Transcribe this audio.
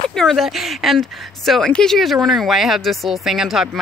Ignore that. And so in case you guys are wondering why I have this little thing on top of my